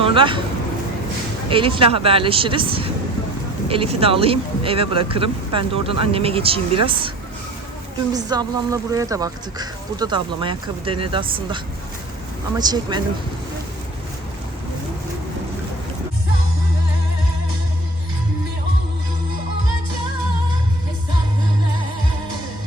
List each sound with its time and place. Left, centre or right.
0.0 s speech: centre
1.5 s speech: centre
8.1 s speech: centre